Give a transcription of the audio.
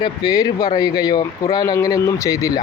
പേര് പറയുകയോ ഖുർആൻ അങ്ങനെയൊന്നും ചെയ്തില്ല.